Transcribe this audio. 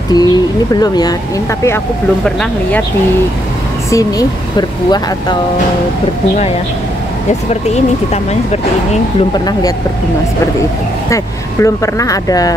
Di ini belum ya, ini tapi aku belum pernah lihat di sini berbuah atau berbunga ya. Ya seperti ini, di tamannya seperti ini, belum pernah lihat berbunga seperti itu. Belum pernah ada.